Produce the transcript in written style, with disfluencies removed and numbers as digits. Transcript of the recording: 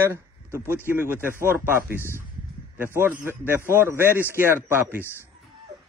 To put him with the four puppies. The four very scared puppies.